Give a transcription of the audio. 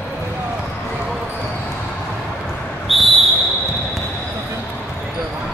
(no speech)